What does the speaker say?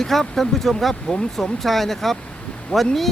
ครับท่านผู้ชมครับผมสมชายนะครับ วันนี้